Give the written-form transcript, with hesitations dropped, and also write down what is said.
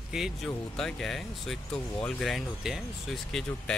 के जो होता क्या है, सो एक तो वॉल ग्राइंड होते हैं, सो इसके जो